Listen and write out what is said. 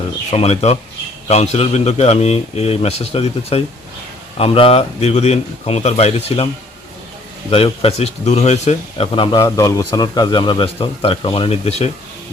সম্মানিত কাউন্সিলরবৃন্দকে আমি এই মেসেজটা দিতে চাই, আমরা দীর্ঘদিন ক্ষমতার বাইরে ছিলাম, যাই হোক ফ্যাসিস্ট দূর হয়েছে, এখন আমরা দল গোছানোর কাজে আমরা ব্যস্ত তারেক রহমানের নির্দেশে।